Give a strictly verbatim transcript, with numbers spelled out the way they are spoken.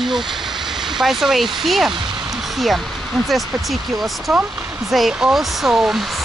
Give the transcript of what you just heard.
By the way, here, here in this particular store, they also